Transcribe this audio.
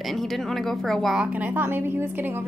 And he didn't want to go for a walk, and I thought maybe he was getting over